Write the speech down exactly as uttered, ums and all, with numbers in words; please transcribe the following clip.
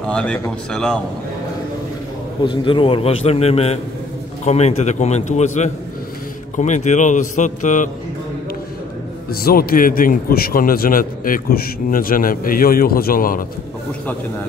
Alejkum selam. Hoxhë i nderuar, vazhdojmë ne me komentet e komentuesve. Komenti i radhës thotë: Zoti e din kush shkon në xhenet e kush në xhenem, e jo ju hoxhallarët. Po kush tha që ne?